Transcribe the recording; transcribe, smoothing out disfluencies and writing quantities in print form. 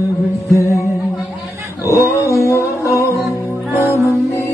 Everything. Oh, oh, oh, Mamma mia.